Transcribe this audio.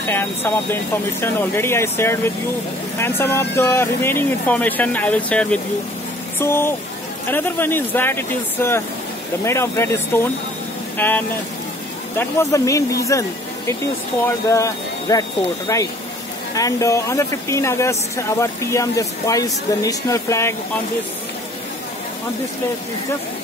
And some of the information already I shared with you, and some of the remaining information I will share with you. So another one is that it is the made of red stone, and that was the main reason it is called the Red Fort, right? And on the 15th August, our PM just hoisted the national flag on this place. It's just